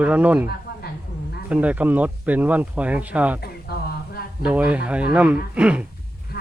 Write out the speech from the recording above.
รนนท์ เพิ่นได้กำหนดเป็นวันพ่อแห่งชาติ โดยให้นำ